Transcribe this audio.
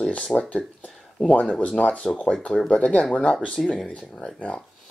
It selected one that was not so quite clear, but again, we're not receiving anything right now.